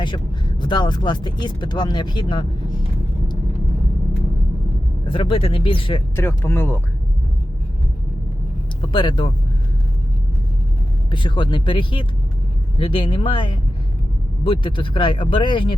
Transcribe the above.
Щоб вдало скласти іспит, вам необхідно зробити не більше трьох помилок. Попереду пішохідний перехід, людей немає. Будьте тут вкрай обережні.